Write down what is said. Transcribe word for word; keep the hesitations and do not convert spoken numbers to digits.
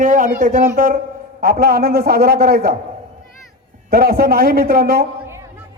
आणि त्याच्यानंतर आपला आनंद साजरा करायचा, तर असं नाही मित्रांनो.